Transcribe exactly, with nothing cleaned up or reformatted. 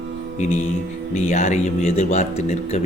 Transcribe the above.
இனி நீ யாரையும் எதிர்பார்த்து நிற்க.